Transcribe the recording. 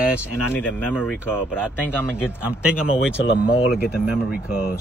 And I need a memory card, but I think I'm gonna wait till the mall to get the memory cards.